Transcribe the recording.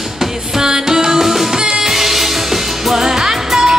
If I knew then what I know.